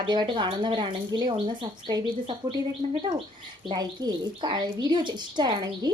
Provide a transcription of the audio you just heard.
ആദ്യമായിട്ട് കാണുന്നവരാണെങ്കിൽ ഒന്ന് സബ്സ്ക്രൈബ് ചെയ്ത് സപ്പോർട്ട് ചെയ്തേക്കണം കേട്ടോ. ലൈക്ക് ചെയ്ത് വീഡിയോ ഇഷ്ടമാണെങ്കിൽ.